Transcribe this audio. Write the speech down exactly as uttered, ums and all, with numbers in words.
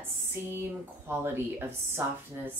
Same quality of softness.